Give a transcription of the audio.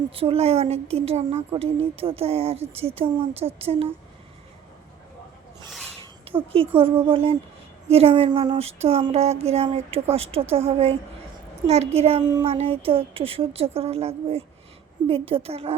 চুলায় অনেক দিন রান্না করিনি তো, তাই আর যেতে মন চাচ্ছে না। তো কি করব বলেন, গ্রামের মানুষ তো আমরা, গ্রামে একটু কষ্ট তো হবেই। আর গ্রাম মানেই তো একটু সহ্য করা লাগবে। বিদ্যুৎ।